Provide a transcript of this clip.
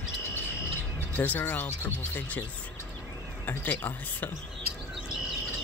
Those are all purple finches. Aren't they awesome?